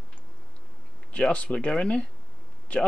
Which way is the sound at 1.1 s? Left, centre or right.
Left.